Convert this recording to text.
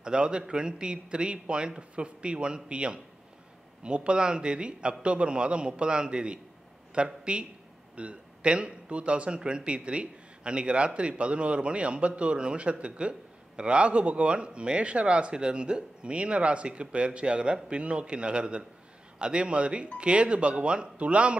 அதாவது 23.51 PM 30ஆம் தேதி, October மாதம் 30ஆம் தேதி 30/10/2023 அன்றைக்கி ராத்திரி 11 மணி 51 நிமிஷத்துக்கு ராகு பகவான் மேஷ ராசியிலிருந்து மீன ராசிக்கு பெயர்ச்சி ஆகிறார், பின்னோக்கி நகர்தல். அதே மாதிரி கேது பகவான் துலாம்